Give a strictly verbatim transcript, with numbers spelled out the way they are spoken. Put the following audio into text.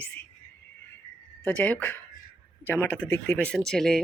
তো যাই হোক, জামাটা তো দেখতেই পাইছেন, ছেলে।